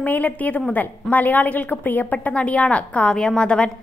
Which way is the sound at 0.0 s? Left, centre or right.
Left.